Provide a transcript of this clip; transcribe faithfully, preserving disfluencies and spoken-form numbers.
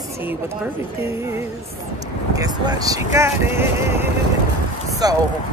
See what the verdict is. Guess what? She got it. So.